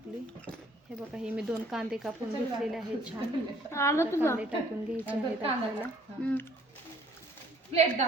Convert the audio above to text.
हे बघा, हे मी दोन कांदे कापून घेतलेले आहेत छान. आलं तुझं. कांदे टाकून घ्यायचे आहेत आपल्याला. प्लेट.